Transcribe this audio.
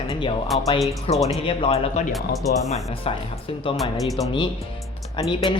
จากนั้นเดี๋ยวเอาไปโคลนให้เรียบร้อยแล้วก็เดี๋ยวเอาตัวใหม่มาใส่นะครับ ซึ่งตัวใหม่เราอยู่ตรงนี้ อันนี้เป็น